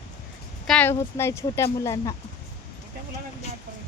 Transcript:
काय होत नाही छोट्या मुलांना. छोट्या मुलांना.